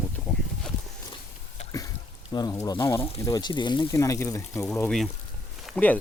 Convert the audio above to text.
ஊற்றுக்குவோம். பாருங்க, இவ்வளோ தான் வரும். இதை வச்சு இது என்றைக்கு நினைக்கிறது? எவ்வளோவையும் முடியாது.